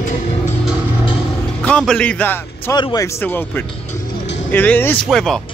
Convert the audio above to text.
Can't believe that Tidalwave's still open. In this weather.